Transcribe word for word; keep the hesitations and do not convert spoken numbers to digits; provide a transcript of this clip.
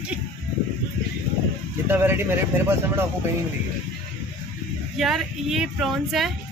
जितना वैरायटी मेरे मेरे पास है मैडम, आपको कहीं नहीं मिलेगी। यार ये प्रॉन्स है।